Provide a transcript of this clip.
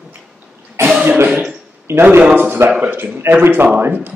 You know the answer to that question. Every time.